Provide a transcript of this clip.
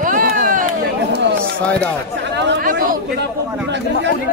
Side out.